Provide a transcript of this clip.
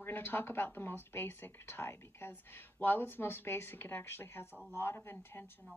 We're going to talk about the most basic tie because while it's most basic, it actually has a lot of intention.